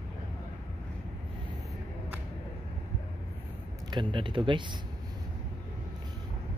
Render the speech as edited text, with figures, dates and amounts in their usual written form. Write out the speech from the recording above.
Ganda dito guys.